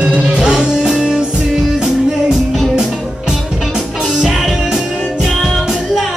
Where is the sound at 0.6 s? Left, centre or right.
Centre.